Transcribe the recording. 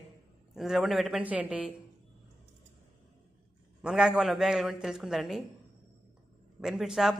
ఇందులో ఉండే విటమిన్స్ ఏంటి, మునగాకు వల్ల ఉపయోగాల గురించి తెలుసుకుందారండి. Benefits of.